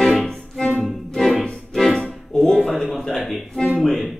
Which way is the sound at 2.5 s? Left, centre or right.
Centre.